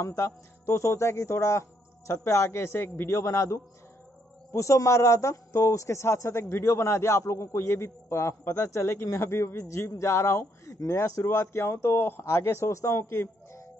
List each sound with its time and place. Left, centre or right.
0.0 s speech: left
11.2 s a man's voice: left